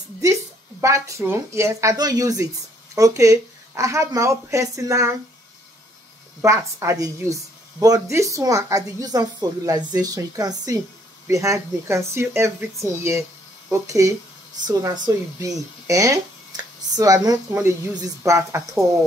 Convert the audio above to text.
This bathroom, yes, I don't use it. Okay, I have my own personal bath I dey use, but this one I dey use them for relaxation. You can see behind me, you can see everything here. Okay, so now so it be, eh? So I don't want to use this bath at all.